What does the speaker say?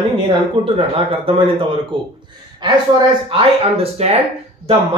అని నేను అనుకుంటున్నాను, నాకు అర్థమైనంత వరకు. As far as I understand, the